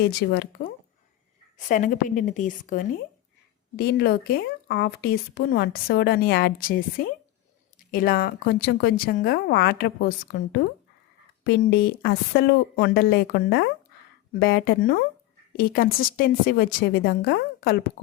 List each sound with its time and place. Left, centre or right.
0.2 s speech: left
1.5 s speech: left